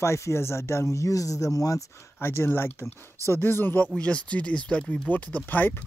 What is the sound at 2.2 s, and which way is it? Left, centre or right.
Speech, left.